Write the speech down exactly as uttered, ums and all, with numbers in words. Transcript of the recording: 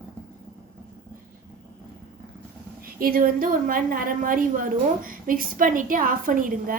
இது வந்து ஒரு மாதிரி நர மாதிரி வரும். மிக்ஸ் பண்ணிவிட்டு ஆஃப் பண்ணிடுங்க.